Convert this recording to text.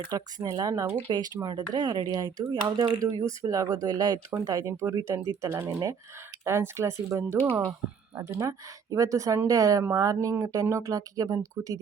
ಟ್ರಕ್ಸ್ನೆಲ್ಲ ನಾವು ಪೇಸ್ಟ್ ಮಾಡಿದ್ರೆ ರೆಡಿ ಆಯಿತು. ಯಾವುದ್ಯಾವುದು ಯೂಸ್ಫುಲ್ ಆಗೋದು ಎಲ್ಲ ಎತ್ಕೊತಾ ಇದ್ದೀನಿ. ಪೂರ್ವಿ ತಂದಿತ್ತಲ್ಲ ನಿನ್ನೆ ಡ್ಯಾನ್ಸ್ ಕ್ಲಾಸಿಗೆ ಬಂದು ಅದನ್ನು. ಇವತ್ತು ಸಂಡೇ ಮಾರ್ನಿಂಗ್ 10 ಓ ಕ್ಲಾಕಿಗೆ ಬಂದು ಕೂತಿದ್ದೀನಿ.